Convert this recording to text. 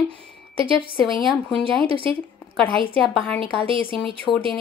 तो जब सेवइयाँ भुन जाएँ तो इसे कढ़ाई से आप बाहर निकाल दें, इसी में छोड़ देने।